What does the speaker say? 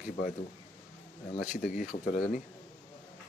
ꯈꯤꯕ ꯑꯗꯨ ꯉꯁꯤꯗꯒꯤ ꯍꯧꯖꯔꯒꯅꯤ꯫